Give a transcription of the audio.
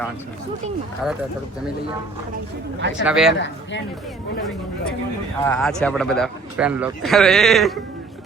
હાલો તો થોડુંક જમી લઈએ. કૃષ્ણાબેન, હા, આ છે આપણા બધા ફ્રેન્ડ લોક. અરે.